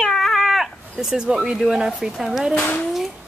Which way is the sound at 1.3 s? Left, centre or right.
Centre.